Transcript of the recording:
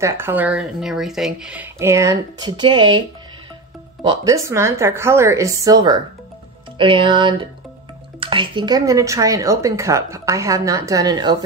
That color and everything. And today, well, this month, our color is silver. And I think I'm gonna try an open cup. I have not done an open